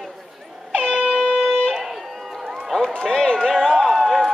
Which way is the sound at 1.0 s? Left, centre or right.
Centre.